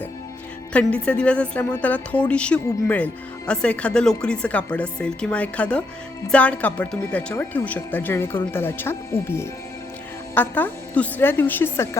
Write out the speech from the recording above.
थंडीचे दिवस असल्यामुळे त्याला थोडीशी ऊब मिळेल असं एखादं लोकरीचं कापड असेल किंवा एखादं जाड कापड तुम्ही त्याच्यावर ठेवू शकता, जेणेकरून त्याला छान ऊब येईल. आता दुसऱ्या दिवशी सकाळी.